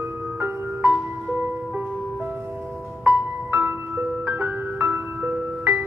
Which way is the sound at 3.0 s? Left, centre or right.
Right.